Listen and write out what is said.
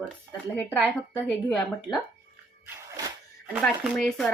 त्यातलं हे ट्राय फक्त हे घेऊया म्हटलं. आणि बाकी मग हे.